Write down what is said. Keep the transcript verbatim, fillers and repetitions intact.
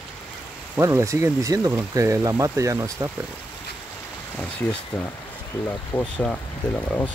Bueno, le siguen diciendo, pero aunque la mata ya no está, pero así está la cosa de la... Vamos.